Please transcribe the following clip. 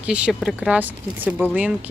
Такі ще прекрасні цибулинки.